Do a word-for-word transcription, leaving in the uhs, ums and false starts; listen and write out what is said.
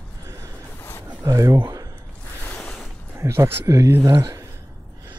Det er jo en slags øy der.